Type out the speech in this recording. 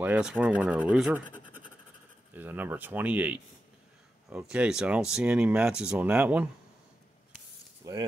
Last one, winner or loser, is a number 28. Okay, so I don't see any matches on that one.